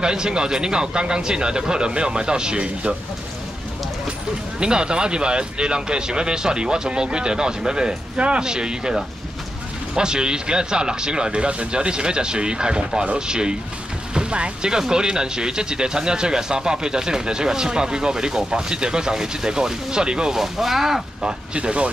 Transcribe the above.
共恁请教者，恁敢有刚刚进来的客人没有买到鳕鱼的？恁敢有昨仔入来的人客想欲买鳕鱼，我剩无几块，敢有想欲买？鳕鱼起来。我鳕鱼今日早6成来卖到剩遮，你想欲食鳕鱼，开500落鳕鱼。 500。这个格陵兰鳕鱼，这一块餐厅出来380，这两块出来700几块，卖你500，这块阁送你，这块阁予你，鳕鱼阁有无？来，这块阁予你。